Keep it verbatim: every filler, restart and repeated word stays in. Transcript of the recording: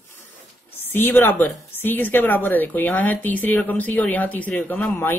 C बराबर, C किसके बराबर है, देखो यहाँ है तीसरी रकम C और यहाँ तीसरी रकम है माइनस।